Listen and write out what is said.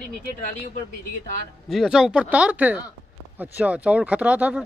नीचे ट्राली, ऊपर बिजली के तार। जी अच्छा, ऊपर तार थे। अच्छा, और खतरा था फिर।